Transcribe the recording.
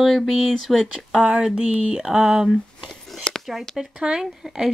Bees, which are the striped kind. As